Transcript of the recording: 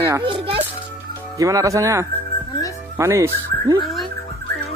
Gimana rasanya? Manis. Manis.